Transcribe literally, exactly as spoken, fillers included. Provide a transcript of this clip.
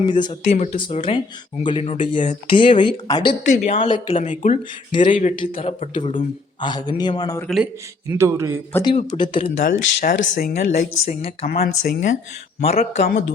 மீது சத்தியமிட்டு சொல்கிறேன், உங்களினுடைய தேவை அடுத்த வியாழக்கிழமைக்குள் நிறைவேற்றி தரப்பட்டுவிடும். ஆக கண்ணியமானவர்களே, இந்த ஒரு பதிவு பிடித்திருந்தால் ஷேர் செய்யுங்க, லைக் செய்யுங்க, கமெண்ட் செய்யுங்க, மறக்காமல்.